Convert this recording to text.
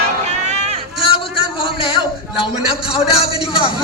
ถ้าพวกท่านพร้อมแล้ว เรามานับเขาดาวกันดีกว่า